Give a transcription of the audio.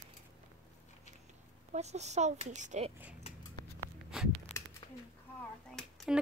Where's the selfie stick? In the car, I think. In the